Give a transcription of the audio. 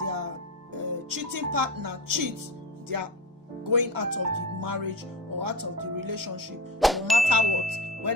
Their cheating partner cheats, they are going out of the marriage or out of the relationship, no matter what.